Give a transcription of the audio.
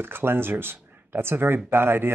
Cleansers. That's a very bad idea.